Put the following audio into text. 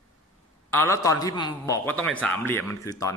เอาแล้วตอนที่บอกว่าต้องเป็นสามเหลี่ยมมันคือตอน